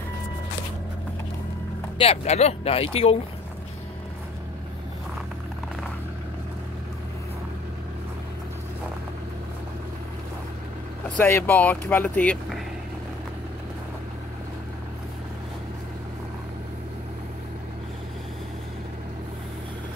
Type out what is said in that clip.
Jävlar då, det gick igång. Jag säger bara kvalitet.